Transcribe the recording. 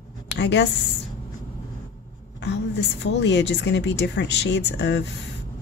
I guess all of this foliage is going to be different shades of